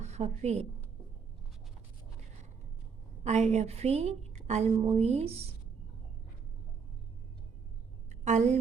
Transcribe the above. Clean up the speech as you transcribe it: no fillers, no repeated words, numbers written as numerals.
খাফি। আর Rafi, আল Muiz, আল।